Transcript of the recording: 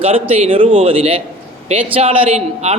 கருத்தை நிறுவுவதிலே பேச்சாளரின்.